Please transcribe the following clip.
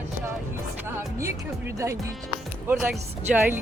Cahilsin abi. Niye köprüden geç? Oradan cahil.